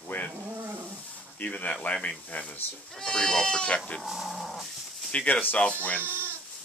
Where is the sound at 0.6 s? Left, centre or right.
Right.